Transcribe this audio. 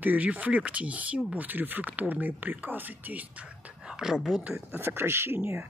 Reflecting symbols, рефлекторные приказы действуют, работают на сокращение.